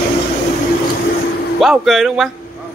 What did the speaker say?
Quá ok đúng không bác?